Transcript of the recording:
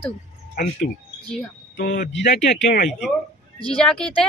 अंतु। जी हाँ। तो जीजा के क्यों आई थी? जीजा के ते।